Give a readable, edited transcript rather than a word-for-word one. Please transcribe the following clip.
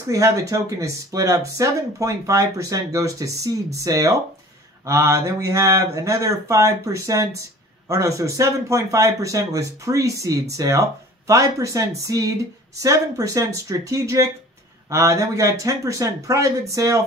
Basically how the token is split up, 7.5% goes to seed sale. Then we have another 5%, oh no, so 7.5% was pre-seed sale, 5% seed, 7% strategic. Then we got 10% private sale,